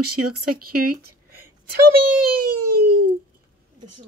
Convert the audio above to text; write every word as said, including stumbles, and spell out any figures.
She looks so cute. Tommy! This is